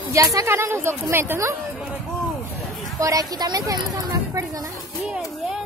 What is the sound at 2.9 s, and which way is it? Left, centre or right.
Speech, right.